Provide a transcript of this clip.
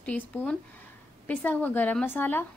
Teaspoon पिसा हुआ गरम मसाला।